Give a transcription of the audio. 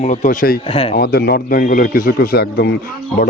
মূলত সেই আমাদের নর্থ বেঙ্গলের কিছু কিছু একদম বড়।